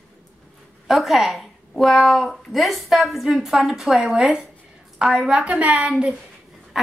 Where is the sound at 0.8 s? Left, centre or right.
Centre.